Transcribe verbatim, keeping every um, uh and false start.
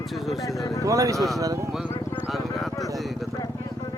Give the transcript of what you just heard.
पंचवीस वर्ष झाले. तुम्हाला वीस वर्ष झाले का? मग आम्ही काय आताच एकत्र.